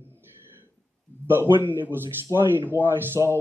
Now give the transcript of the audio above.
But when it was explained why Saul